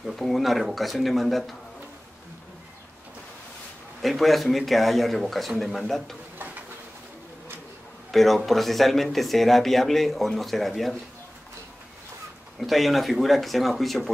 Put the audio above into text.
Yo pongo una revocación de mandato. Él puede asumir que haya revocación de mandato, pero procesalmente será viable o no será viable. Entonces hay una figura que se llama juicio político.